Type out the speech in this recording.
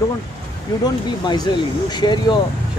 You don't be miserly. You share your.